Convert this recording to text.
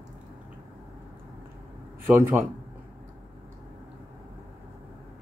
宣传。